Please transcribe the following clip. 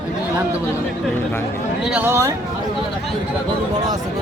ভাঙতে বললাম। ভাঙে। গরু বড় আছে।